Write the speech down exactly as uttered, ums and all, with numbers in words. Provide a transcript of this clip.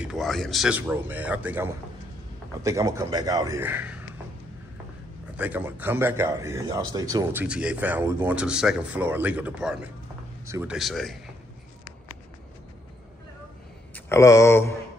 People out here in Cicero, man. I think I'm a, I think I'm gonna come back out here. I think I'm gonna come back out here. Y'all stay tuned, T T A family. We're going to the second floor, legal department. See what they say. Hello.